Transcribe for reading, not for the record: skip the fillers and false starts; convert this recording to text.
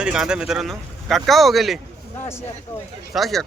कांदा मित्रांनो. काका हो गेले 600.